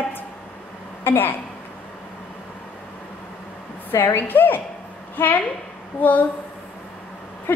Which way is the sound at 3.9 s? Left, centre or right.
Left.